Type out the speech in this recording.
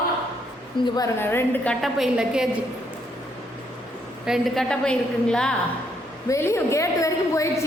இங்கே பாருங்கள், 2 கட்டப்பை லக்கேஜ், 2 கட்டப்பை இருக்குங்களா? வெளியே கேட்டு வரைக்கும் போயிடுச்சு.